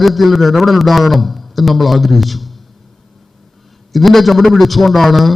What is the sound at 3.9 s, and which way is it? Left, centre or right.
A man's voice, centre.